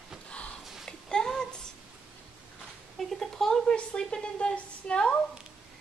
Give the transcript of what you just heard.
Look at that. Look at the polar bear sleeping in the snow.